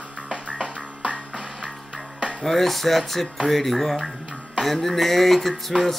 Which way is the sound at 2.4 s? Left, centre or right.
Centre.